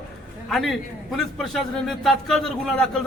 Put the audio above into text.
आणि पोलीस प्रशासनाने तात्काळ जर गुन्हा दाखल.